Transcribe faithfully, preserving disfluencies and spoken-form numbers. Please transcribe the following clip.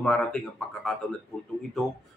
Dumarating ang pagkakataon at puntong ito.